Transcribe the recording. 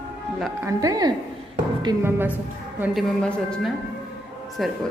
ఇలా అంటే 15 members, 20 members వచ్చినా సరిపోతుంది.